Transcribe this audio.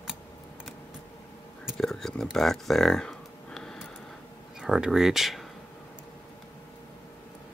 There we go, get in the back there. It's hard to reach.